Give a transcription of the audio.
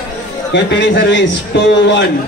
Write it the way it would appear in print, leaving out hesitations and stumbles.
Continue service 2-1.